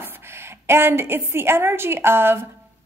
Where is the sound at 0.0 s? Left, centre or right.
Right.